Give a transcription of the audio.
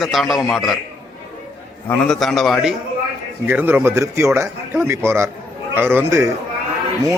தாண்டவம் ஆடுறார். ஆனந்த தாண்டவம் ஆடி இங்கேருந்து ரொம்ப திருப்தியோட கிளம்பி போகிறார். அவர் வந்து 3